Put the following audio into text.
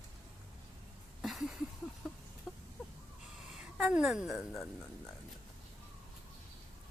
No, no, no, no, no.